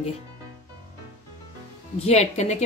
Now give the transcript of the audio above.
घी add करने के।